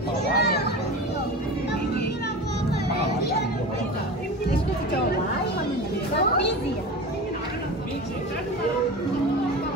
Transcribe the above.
저 Y 하는 이유가 삐지야.